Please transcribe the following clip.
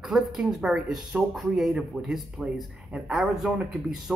Kliff Kingsbury is so creative with his plays, and Arizona could be so